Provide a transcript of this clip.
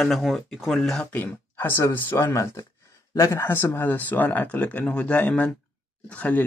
أنه يكون لها قيمة حسب السؤال مالتك، لكن حسب هذا السؤال عقلك أنه دائما تخلي.